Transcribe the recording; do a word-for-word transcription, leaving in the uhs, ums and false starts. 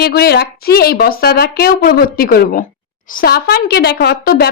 করে রাখছি, এই বস্তাটাকেও পুরো ভর্তি করব। সাফানকে দেখো অত।